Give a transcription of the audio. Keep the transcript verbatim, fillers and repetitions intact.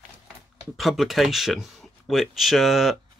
publication, which uh,